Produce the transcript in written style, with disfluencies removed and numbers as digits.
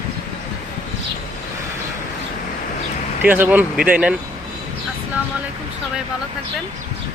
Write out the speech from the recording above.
ঠিক আছে বোন, বিদায় নেন। আসসালামু আলাইকুম, সবাই ভালো থাকবেন।